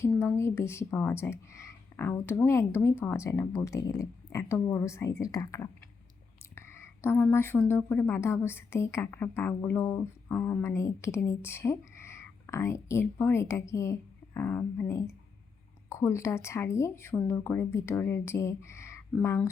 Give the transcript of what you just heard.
দক্ষিণবঙ্গেই বেশি পাওয়া যায়, আর উত্তরবঙ্গে একদমই পাওয়া যায় না বলতে গেলে, এত বড় সাইজের কাঁকড়া। তো আমার মা সুন্দর করে বাঁধা অবস্থাতেই কাঁকড়া পাগুলো মানে কেটে নিচ্ছে। এরপর এটাকে মানে খোলটা ছাড়িয়ে সুন্দর করে ভিতরের যে মাংস।